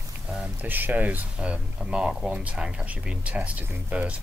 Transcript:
This shows a Mark 1 tank actually being tested in Burton.